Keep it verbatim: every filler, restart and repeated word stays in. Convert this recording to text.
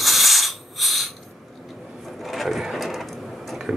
Okay.